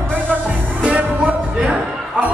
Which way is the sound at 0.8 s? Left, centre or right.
Right.